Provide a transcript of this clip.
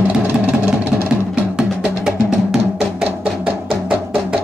(no speech)